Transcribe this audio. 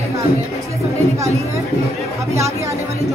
निकाल रहे हैं। पिछले संडे निकाली है, अभी आगे आने वाले जो।